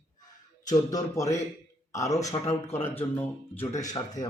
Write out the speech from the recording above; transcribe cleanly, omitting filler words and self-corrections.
14-র পরে আরও short out করার জন্য জোটের স্বার্থে।